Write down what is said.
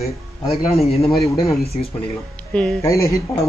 அதுக்கெல்லாம் நீங்கள் இந்த மாதிரி உடன் ஹேண்டில்ஸ் யூஸ் பண்ணிக்கலாம். கையில் ஹீட் படாம.